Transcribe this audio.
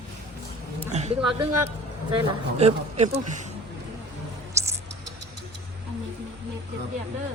ดึงออกดึงออกใช่ละ อึบอึบ อันนี้เน็บเรียบเด้อ